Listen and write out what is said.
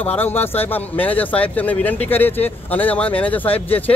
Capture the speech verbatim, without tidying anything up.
વારંવાર સાહેબ, મેનેજર સાહેબ છે એમને વિનંતી કરીએ છીએ અને અમારા મેનેજર સાહેબ જે છે.